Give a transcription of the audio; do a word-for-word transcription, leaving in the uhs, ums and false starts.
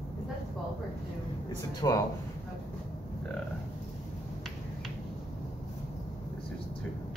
Is that twelve or two? It's a twelve. Okay. Yeah. This is two.